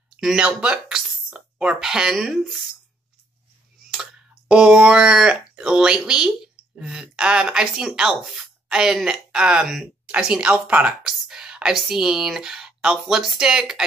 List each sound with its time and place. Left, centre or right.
0.2 s speech: right; by 2.8 s centre
4.5 s a woman's voice: centre
11.2 s whispering: centre
11.9 s speech: centre